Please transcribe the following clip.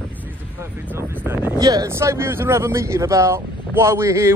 It's a perfect office, Daddy. Yeah, and say we was going to have a meeting about why we're here.